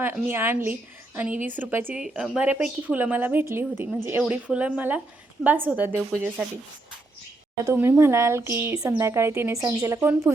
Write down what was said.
मी आणली आणि 20 रुपयाची बऱ्यापैकी फुलं मला भेटली होती. म्हणजे एवढी फुलं मला बास होतात देवपूजेसाठी. तुम्ही म्हणाल की संध्याकाळी तिन्ही सांजेला कोण.